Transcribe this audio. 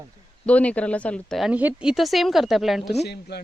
2 एकराला चालवताय. आणि हे इथं सेम करताय प्लांट तुम्ही?